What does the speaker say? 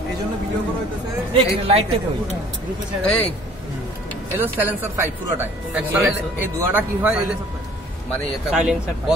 এই জন্য ভিডিও করা হইতেছে। এই লাইটটা কই? এই এলো সাইলেন্সার পাইপ পুরোটাই একবারে। এই ধোঁয়াটা কি হয়, মানে এটা সাইলেন্সার।